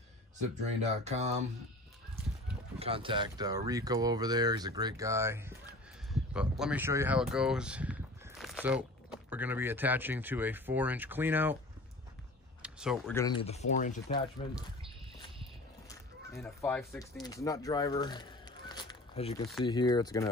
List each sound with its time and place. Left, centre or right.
0.4 s speech: right
2.8 s speech: centre
12.6 s speech: centre
13.1 s speech: centre
16.3 s speech: centre